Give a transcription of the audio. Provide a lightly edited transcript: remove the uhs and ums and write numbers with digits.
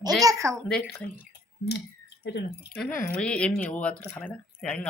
এটা খাবো। দেখ খাই। এটা না। হুম, ওই এমনি, ও অতটা খাবে না, জানি না।